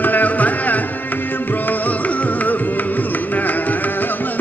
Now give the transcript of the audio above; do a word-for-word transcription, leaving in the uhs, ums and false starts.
(no speech)